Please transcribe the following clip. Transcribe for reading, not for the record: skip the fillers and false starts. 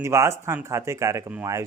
નિવાસસ્થાન ખાતે કાર્યક્રમનું આયોજન.